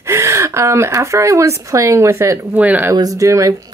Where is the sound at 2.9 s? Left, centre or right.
Right.